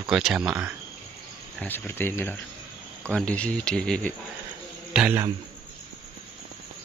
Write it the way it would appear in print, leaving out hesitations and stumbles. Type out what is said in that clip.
Ke jamaah. Nah, seperti ini, lur, kondisi di dalam.